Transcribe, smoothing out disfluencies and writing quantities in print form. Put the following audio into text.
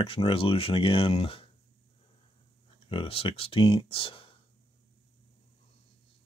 Action resolution again, go to 16ths.